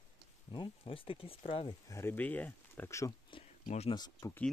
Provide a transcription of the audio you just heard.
Ну, ось такі справи. Гриби є, так що можна спокійно.